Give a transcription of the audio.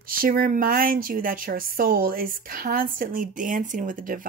She reminds you that your soul is constantly dancing with the divine.